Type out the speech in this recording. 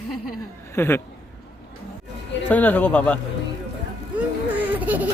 서윤아, 저거 봐봐.